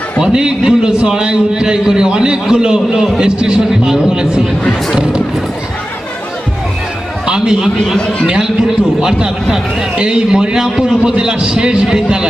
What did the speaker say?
অনেকগুলো চড়াই উতরাই করে অনেকগুলো স্টেশন পার করেছি। আমি নেহালপুর টু, অর্থাৎ এই মনিরামপুর উপজেলার শেষ বিদ্যালয়।